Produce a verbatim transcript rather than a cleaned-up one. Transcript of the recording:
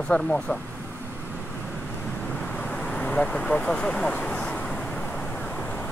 Hermosa. Mira qué cosas hermosas.